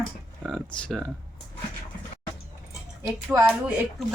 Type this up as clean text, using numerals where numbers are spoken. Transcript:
আচ্ছা। একটু আলু, একটু।